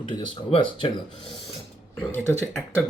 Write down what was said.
Just খাও, ব্যাস ছেড়ে দাও। এটা হচ্ছে একটা।